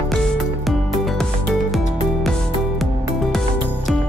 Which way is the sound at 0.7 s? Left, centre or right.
Centre.